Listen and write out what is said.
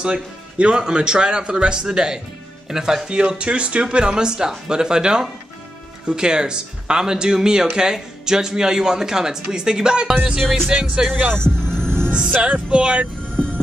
Like, you know what? I'm gonna try it out for the rest of the day. And if I feel too stupid, I'm gonna stop. But if I don't, who cares? I'm gonna do me, okay? Judge me all you want in the comments, please. Thank you, bye. I just hear me sing, so here we go. Surfboard.